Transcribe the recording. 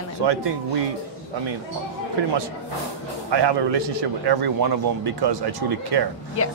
So I think pretty much I have a relationship with every one of them because I truly care. Yes.